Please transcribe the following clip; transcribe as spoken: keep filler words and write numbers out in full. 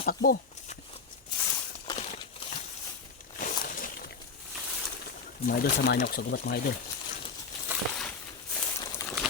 Takbo. Mga idol, samahan niyo ako sa gubat, mga idol.